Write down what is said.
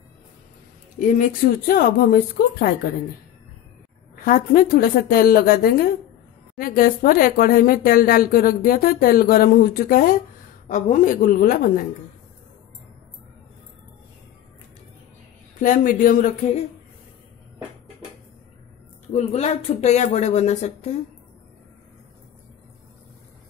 ये मिक्स हो चुका, अब हम इसको फ्राई करेंगे। हाथ में थोड़ा सा तेल लगा देंगे। मैंने गैस पर एक कढ़ाई में तेल डाल के रख दिया था, तेल गर्म हो चुका है। अब हम ये गुलगुला बनाएंगे। फ्लेम मीडियम रखेंगे। गुलगुला छोटे या बड़े बना सकते हैं।